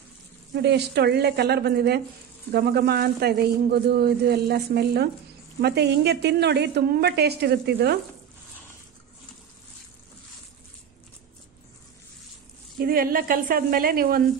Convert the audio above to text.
ನೋಡಿ ಎಷ್ಟು ಒಳ್ಳೆ ಕಲರ್ ಬಂದಿದೆ, ಘಮ ಘಮ ಅಂತ ಇದೆ ಇಂಗುದು ಇದು ಎಲ್ಲ ಸ್ಮೆಲ್ಲು. ಮತ್ತು ಹಿಂಗೆ ತಿಂದು ನೋಡಿ, ತುಂಬ ಟೇಸ್ಟ್ ಇರುತ್ತಿದು. ಇದು ಎಲ್ಲ ಕಲಸಾದ್ಮೇಲೆ ನೀವು ಒಂದು